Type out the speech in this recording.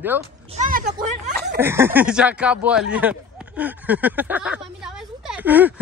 Entendeu? Não, é pra correr. Já acabou ali. Não, vai me dar mais um teco.